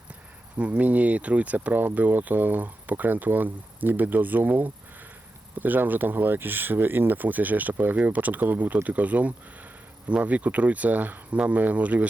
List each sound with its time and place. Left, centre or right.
0.8 s speech: right